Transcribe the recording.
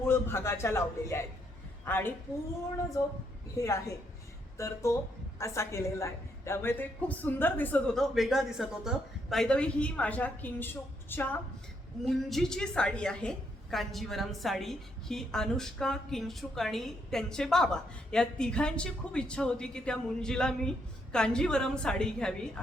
मूळ भागाच्या लावलेल्या आहेत आणि पूर्ण जो हे आहे तर तो असा केलेला आहे, त्यामुळे ते खूप सुंदर दिसत होतं, वेगळं दिसत होतं. Bye the way, ही माझ्या किंशुकच्या मुंजीची साडी आहे, कांजीवरम साडी. ही अनुष्का, किंशुक आणि त्यांचे बाबा या तिघांची खूप इच्छा होती की त्या मुंजीला मी कांजीवरम साडी घ्यावी.